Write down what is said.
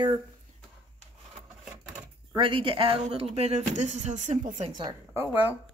Ready to add a little bit of, this is how simple things are. Oh well.